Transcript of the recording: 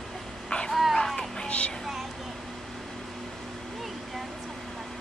I have a rock in my shoe. There you go. This one.